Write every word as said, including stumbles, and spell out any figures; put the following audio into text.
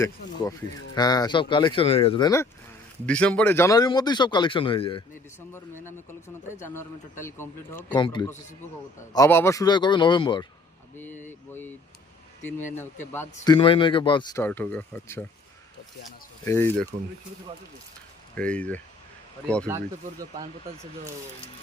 Coffee, হ্যাঁ, সব collection হয়ে গেছে, তাই না? ডিসেম্বরে, জানুয়ারির মধ্যেই সব কালেকশন হয়ে যায়। नहीं, दिसंबर महीना में कलेक्शन होता है, जनवरी में टोटल कंप्लीट हो Complete। Processing होता है। আবার আবার শুরু হয় কবে? নভেম্বর? अभी वही तीन महीने के बाद। তিন মহিনে के बाद স্টার্ট হোগা। আচ্ছা। कॉफी आना शुरू। এই দেখুন, এই যে কফি और ये ब्लैक पेपर जो पान पत्ता से जो।